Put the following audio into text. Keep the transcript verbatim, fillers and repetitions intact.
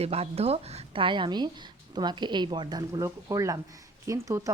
বাধ্য, তাই আমি তোমাকে এই বরদানগুলো করলাম। কিন্তু।